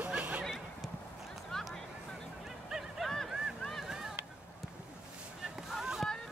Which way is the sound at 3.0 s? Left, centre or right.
Centre.